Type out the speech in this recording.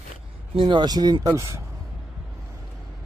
22,000.